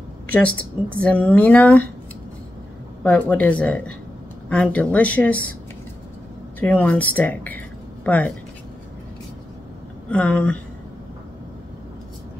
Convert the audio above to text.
Just Ximena, but what is it? I'm Delicious 3-in-1 stick. But